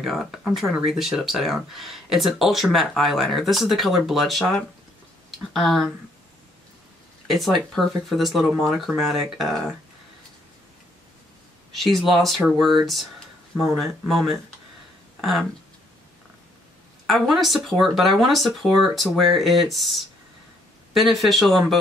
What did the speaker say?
God, I'm trying to read this shit upside down. It's an Ultramatte eyeliner. This is the color Bloodshot. It's like perfect for this little monochromatic, she's lost her words moment. I want to support, but I want to support to where it's beneficial on